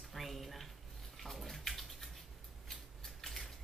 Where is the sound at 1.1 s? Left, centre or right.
Centre.